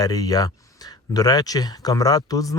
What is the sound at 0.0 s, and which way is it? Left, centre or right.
Speech, centre.